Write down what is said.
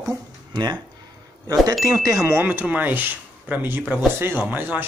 Né? Eu até tenho um termômetro, mas para medir para vocês, ó, mas eu acho